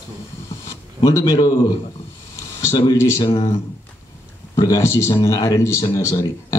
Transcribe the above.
हुन त मेरो सबीरजीसँग, प्रकाशजीसँग, आर्यनजीसँग, सरी।